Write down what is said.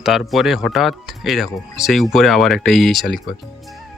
তারপরে হঠাৎ এই দেখো সেই উপরে আবার একটা এই শালিক পাখি।